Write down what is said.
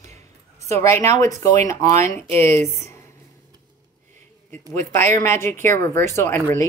So right now what's going on is with fire magic here, reversal and